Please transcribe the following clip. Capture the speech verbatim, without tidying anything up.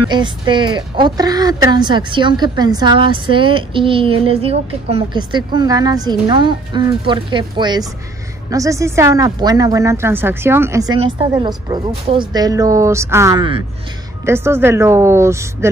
Este, otra transacción que pensaba hacer, y les digo que como que estoy con ganas y no, porque pues no sé si sea una buena, buena transacción, es en esta de los productos de los, um, de estos de los, de